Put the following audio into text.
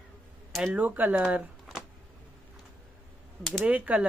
Yellow colour, grey colour.